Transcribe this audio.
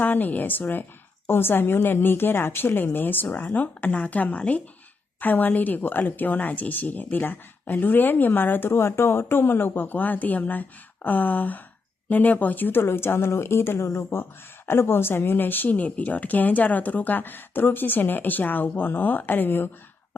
နေတယ်ဆိုတော့ပုံစံမျိုးနဲ့နေခဲ့တာဖြစ်လိမ့်မယ်ဆိုတာနော်အနာဂတ်မှာလေဖိုင်ဝမ်လေးတွေကိုအဲ့လိုပြောနိုင်ခြေရှိတယ်သိလား။လူတွေရဲ့မြင်မှာတော့သူတို့ကတော့တို့မလို့ပေါ့ကွာသိရမလား။အာနည်းနည်းပေါ့ယူတလို့ကြောင်းတလို့အေးတလို့လို့ပေါ့အဲ့လိုပုံစံမျိုးနဲ့ရှိနေပြီးတော့တကယ်ကျတော့သူတို့ကသူတို့ဖြစ်ချင်တဲ့အရာကိုပေါ့နော်အဲ့လိုမျိုး။